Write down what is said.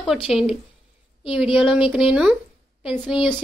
Support చేయండి. ఈ వీడియోలో మీకు నేను పెన్సిల్ని యూస్